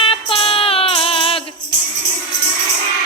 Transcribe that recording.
પગ.